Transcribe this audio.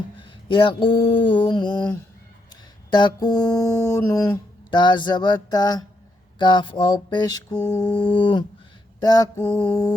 ইয়াকুমু। তাকুনু, তা জবর তা, কাফ ওয়াও পেশ কু, তাকু।